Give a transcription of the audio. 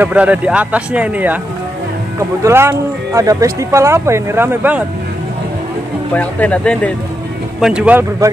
Berada di atasnya ini ya. Kebetulan ada festival apa ini, rame banget. Banyak tenda-tenda itu. Menjual berbagai.